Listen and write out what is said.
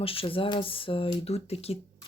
Що зараз йдуть такі.